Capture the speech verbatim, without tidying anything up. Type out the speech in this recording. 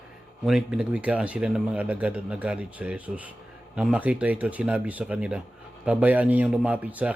Ngunit pinagwikaan sila ng mga alagad at nagalit si Jesus. Nang makita ito, sinabi sa kanila, "Pabayaan ninyong lumapit sa